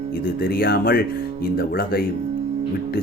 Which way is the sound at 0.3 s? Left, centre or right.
Left.